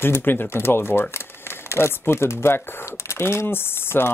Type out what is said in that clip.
3D printer controller board. Let's put it back in.